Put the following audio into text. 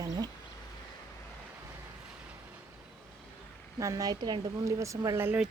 നന്നായിട്ട് 2-3 ദിവസം വെള്ളമെല്ലാം.